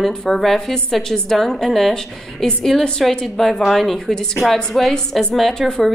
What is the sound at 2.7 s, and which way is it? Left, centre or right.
A woman's voice, centre.